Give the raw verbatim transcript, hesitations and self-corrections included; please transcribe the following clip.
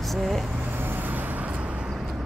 זה.